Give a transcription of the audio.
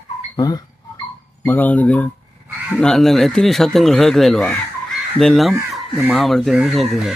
மரம் வந்துட்டு நான் எத்தனை சத்தங்கள் கேட்குது இல்லவா, இதெல்லாம் இந்த மாமரத்திலிருந்து கேட்குது.